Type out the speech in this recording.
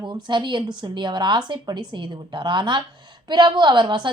சரி என்று சொல்லி அவர் ஆசைப்படி செய்துவிட்டார். ஆனால் பிரபு அவர்.